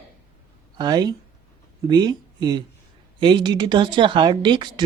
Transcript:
HDD তো হচ্ছে hard disk.